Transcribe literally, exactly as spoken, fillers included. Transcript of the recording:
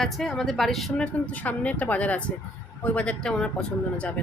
আছে আমাদের বাড়ির সামনে, কিন্তু সামনে একটা বাজার আছে, ওই বাজারটা ওনার পছন্দ না, যাবে।